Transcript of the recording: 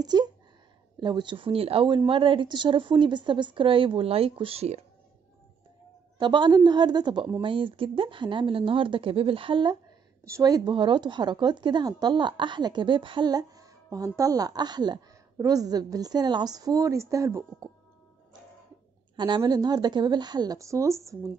لو بتشوفوني لأول مرة يا ريت تشرفوني بال subscribe وال like وال share. طبقنا النهارده طبق مميز جدا، هنعمل النهارده كباب الحلة بشوية بهارات وحركات كده، هنطلع أحلى كباب حله وهنطلع أحلى رز بلسان العصفور يستاهل بقكم. هنعمل النهارده كباب الحلة بصوص.